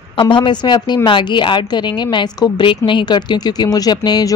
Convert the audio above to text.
अब हम इसमें अपनी मैगी ऐड करेंगे। मैं इसको ब्रेक नहीं करती हूँ क्योंकि मुझे अपने जो